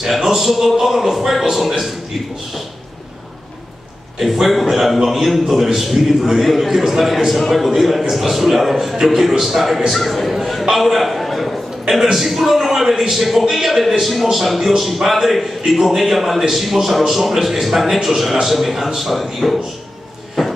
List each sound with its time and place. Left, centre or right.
0.0 s a man's voice: centre
4.2 s a man's voice: centre